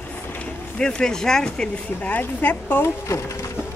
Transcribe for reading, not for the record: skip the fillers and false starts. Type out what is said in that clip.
Desejar felicidades é pouco.